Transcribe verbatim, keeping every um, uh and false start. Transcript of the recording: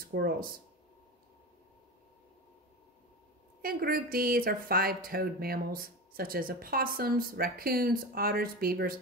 Squirrels. And Group D is our five-toed mammals, such as opossums, raccoons, otters, beavers,